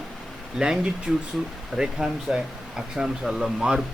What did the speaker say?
Longitudes, రేఖాంశ అక్షాంశాల్లో మార్పు.